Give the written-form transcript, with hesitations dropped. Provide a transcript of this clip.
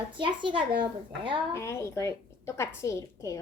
지아 씨가 넣어보세요. 네, 이걸 똑같이 이렇게.